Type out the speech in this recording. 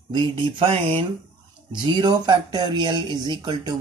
We define 0 factorial is equal to